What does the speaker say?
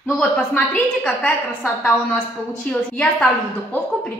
Ну вот, посмотрите, какая красота у нас получилась. Я ставлю в духовку при